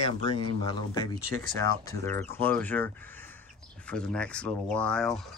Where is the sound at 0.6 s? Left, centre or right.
Centre.